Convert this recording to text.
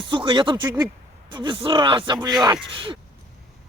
Сука, я там чуть не обісрався, блядь!